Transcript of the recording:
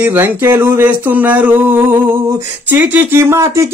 రంకెలు వేస్తున్నారు. చీటికి మాటికి.